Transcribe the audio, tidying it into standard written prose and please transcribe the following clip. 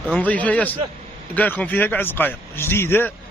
نظيفة ياسر، قال لكم فيها كاع زقايق جديدة.